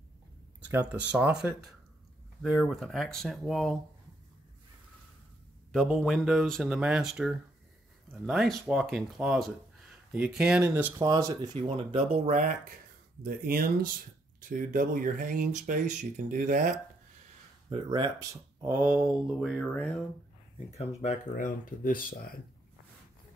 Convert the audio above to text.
It's got the soffit there with an accent wall, double windows in the master, a nice walk-in closet. You can in this closet, if you want to double rack the ends to double your hanging space, you can do that. But it wraps all the way around and comes back around to this side.